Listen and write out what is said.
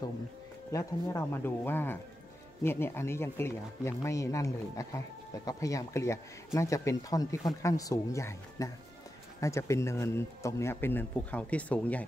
ชม แล้วทีนี้เรามาดูว่า เนี่ยอันนี้ยังเกลี่ยยังไม่นั่นเลยนะคะ แต่ก็พยายามเกลี่ยน่าจะเป็นท่อนที่ค่อนข้างสูงใหญ่นะ น่าจะเป็นเนินตรงนี้เป็นเนินภูเขาที่สูงใหญ่